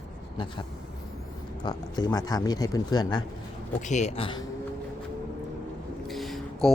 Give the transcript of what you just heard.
นะครับ ก็ซื้อมาทามีดให้เพื่อนๆนะ โอเคอ่ะ